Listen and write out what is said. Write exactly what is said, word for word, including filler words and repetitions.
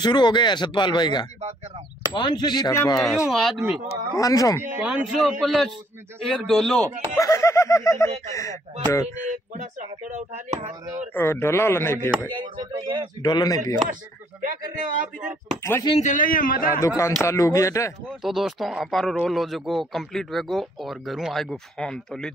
शुरू हो गया सतपाल भाई का। पाँच सौ रुपया में हूँ आदमी। पाँच सौ पाँच सौ प्लस एक डोलो। तो डोला वाला नहीं पियो भाई, डोलो नहीं पियो। क्या कर रहे हो आप इधर? मशीन चलाई है मजा। दुकान चालू हो गई है। तो दोस्तों अपारो रोल हो जो कंप्लीट वेगो और घरों आएगो फोन तो।